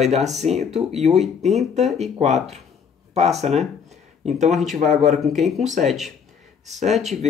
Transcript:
Vai dar 184. Passa, né? Então, a gente vai agora com quem? Com 7. 7